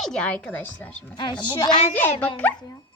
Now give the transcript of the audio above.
Ya arkadaşlar. Mesela bu Evet, şu anneye benziyor bakın. benziyor.